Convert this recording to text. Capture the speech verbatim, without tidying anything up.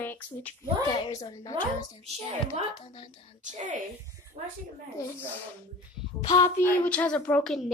Which got Arizona nachos. What? Shay, what? Dun, dun, dun, dun. Shay, why is she mad? This. Poppy, which has a broken